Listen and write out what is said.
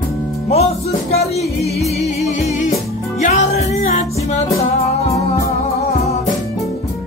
もうすっかり夜になっちまった。